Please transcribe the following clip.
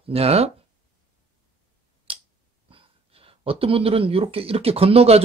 그냥 어떤 분들은 이렇게 건너가지고.